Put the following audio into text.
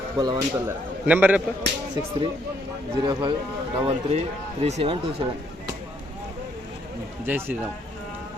బొల్లవానిపల్లె. Number చెప్పు. 6305333727. జై శ్రీరామ్.